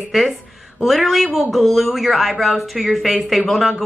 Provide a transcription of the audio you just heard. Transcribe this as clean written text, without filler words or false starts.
This literally will glue your eyebrows to your face. They will not go